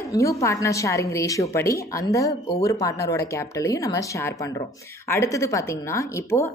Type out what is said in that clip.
New partner sharing ratio படி அந்த ஒவ்வொரு பார்ட்னரோட கேபிட்டலையும் நம்ம ஷேர் பண்ணுறோம். அடுத்தது பார்த்திங்கன்னா இப்போது